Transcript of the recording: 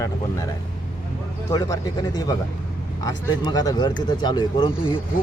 मराठा पण नाही राहिला. थोडेफार ठिकाणी ते बघा असतंच. मग आता घर तिथं चालू आहे, परंतु ही खूप.